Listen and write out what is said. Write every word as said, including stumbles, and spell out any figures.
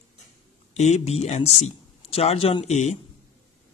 A, B and C. Charge on A.